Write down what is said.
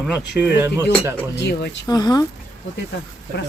I'm not sure how much that one is. Девочки. Ага. Вот это.